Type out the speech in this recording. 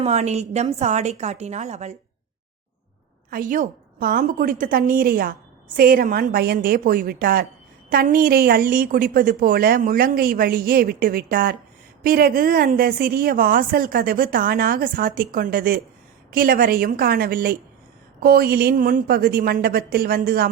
சேரமானிடம் சாடை காட்டினாள் அவள். ஐயோ, பாம்பு குடித்த தண்ணீரையா? சேரமான் பயந்தே போய்விட்டார். தண்ணீரை அள்ளி குடிப்பது போல முழங்கை வழியே விட்டுவிட்டார். பிறகு அந்த சிறிய வாசல் கதவு தானாக சாத்திக் கொண்டது. கிழவரையும் காணவில்லை. கோயிலின் முன்பகுதி மண்டபத்தில் வந்து.